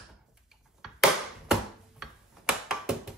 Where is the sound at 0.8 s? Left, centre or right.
Centre.